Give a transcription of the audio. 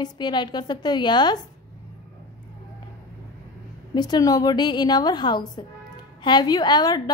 इस पे राइट कर सकते हो, yes Mister Nobody in our house. Have you ever